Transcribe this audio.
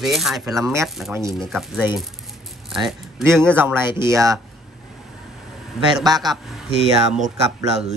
Vế 2,5 m là các bạn nhìn thấy cặp dây này. Đấy, riêng cái dòng này thì về được 3 cặp thì một cặp là gửi.